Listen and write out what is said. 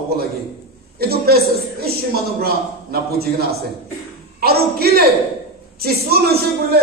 Hobo lage. Etu passage bishi manu para nabuji kena ase. Aru kile Jisu loise koile.